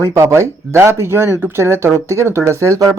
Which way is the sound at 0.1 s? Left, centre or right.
Right.